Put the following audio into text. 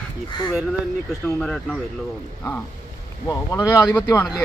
ഇപ്പോൾ വരുന്നത് തന്നെ കൃഷ്ണകുമാരേട്ടനെ വരുള്ളൂ തോന്നുന്നു. വളരെ ആധിപത്യമാണല്ലേ?